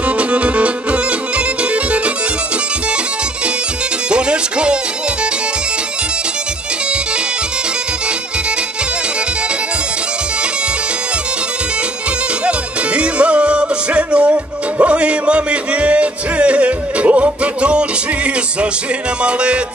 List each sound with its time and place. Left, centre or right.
0.2 s music: right
4.1 s music: right
12.4 s music: right